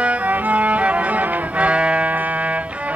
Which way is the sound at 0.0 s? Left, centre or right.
Right.